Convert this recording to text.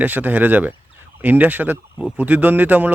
ইন্ডিয়ার সাথে হেরে যাবে। ইন্ডিয়ার সাথে প্রতিদ্বন্দ্বিতামূলক।